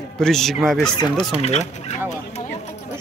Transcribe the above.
125-ten de sonda, ya? Awa.